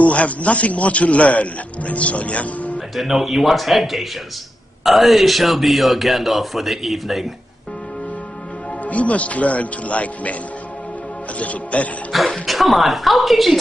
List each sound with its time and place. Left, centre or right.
0.0 s speech: left
3.0 s speech: centre
8.8 s speech: left
11.3 s speech: left
12.1 s speech: centre